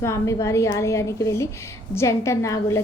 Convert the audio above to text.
స్వామివారి ఆలయానికి వెళ్ళి జంట నాగుల.